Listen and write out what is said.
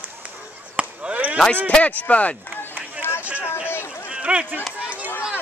Nice pitch, bud. 3-2.